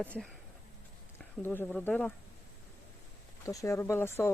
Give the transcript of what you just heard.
Дуже вродила. То, що я робила.